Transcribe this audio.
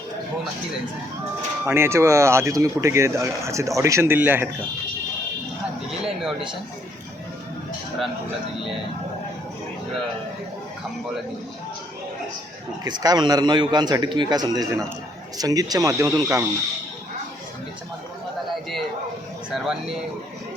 हो, नक्की जाईन सर. आणि याच्या आधी तुम्ही कुठे गेले, असे ऑडिशन दिलेले आहेत का? हां, दिलेलं आहे मी ऑडिशन. रानपूरला दिलेली आहे, इकडं खामगावला दिलेली आहे. नक्कीच. काय म्हणणार, नवयुवकांसाठी तुम्ही काय संदेश देणार, संगीतच्या माध्यमातून काय म्हणणार? संगीतच्या माध्यमातून आता काय, जे सर्वांनी.